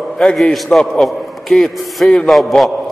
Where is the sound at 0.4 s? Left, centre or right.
Centre.